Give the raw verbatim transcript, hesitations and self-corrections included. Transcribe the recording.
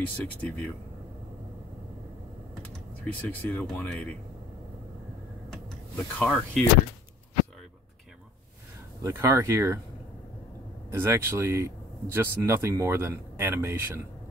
three sixty view. three sixty to one eighty. The car here, sorry about the camera, the car here is actually just nothing more than animation.